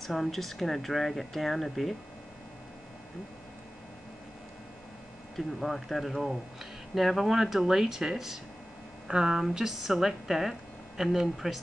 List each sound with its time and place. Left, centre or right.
0.0 s speech: centre
5.3 s a woman's voice: centre